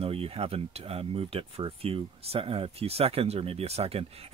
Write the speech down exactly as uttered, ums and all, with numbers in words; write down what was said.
Though you haven't uh, moved it for a few, se- a few seconds or maybe a second.